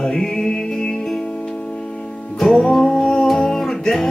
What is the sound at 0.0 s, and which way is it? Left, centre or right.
Music, centre.